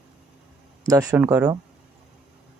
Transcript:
দর্শন করো।